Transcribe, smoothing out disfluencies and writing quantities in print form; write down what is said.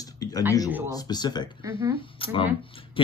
Unusual, specific.